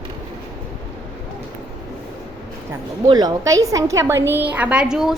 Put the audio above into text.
ચાલો બોલો, કઈ સંખ્યા બની આ બાજુ?